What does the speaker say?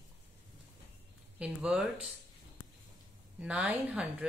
In words, 900.